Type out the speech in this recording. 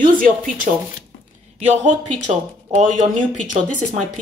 Use your picture, your whole picture or your new picture. This is my picture.